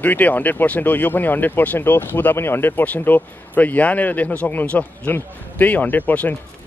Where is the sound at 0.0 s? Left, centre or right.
Left.